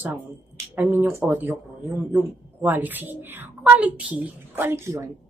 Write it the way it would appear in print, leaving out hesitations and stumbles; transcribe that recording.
Sound. I mean, yung audio ko, yung quality. Quality! Quality yun.